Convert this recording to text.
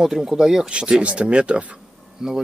Смотрим, куда ехать. 400 метров.